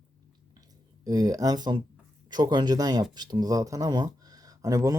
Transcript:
En son çok önceden yapmıştım zaten ama hani bunu.